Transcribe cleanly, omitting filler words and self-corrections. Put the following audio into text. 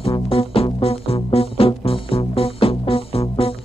(no speech)